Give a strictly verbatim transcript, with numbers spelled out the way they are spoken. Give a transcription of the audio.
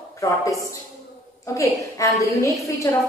Protist. Okay, and the unique feature of